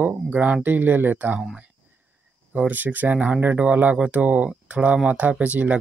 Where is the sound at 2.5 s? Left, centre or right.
Right.